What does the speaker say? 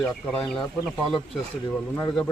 అక్కడ ఆయన లేకపోయినా ఫాలోఅప్ చేస్తాడు. ఇవాళ ఉన్నాడు కాబట్టి.